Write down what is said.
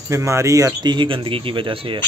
बीमारी आती ही गंदगी की वजह से है।